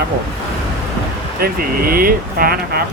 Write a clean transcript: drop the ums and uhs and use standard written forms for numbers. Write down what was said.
ครับผม เส้นสีฟ้านะครับ